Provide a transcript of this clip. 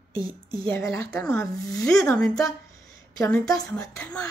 Et il avait l'air tellement vide en même temps. Puis en même temps, ça m'a tellement